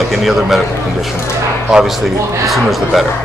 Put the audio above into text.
Like any other medical condition, obviously the sooner is the better.